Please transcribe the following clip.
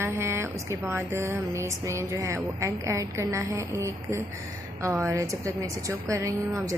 है। उसके बाद हमने इसमें जो है वो एग ऐड करना है एक। और जब तक मैं इसे चॉप कर रही हूँ, आप।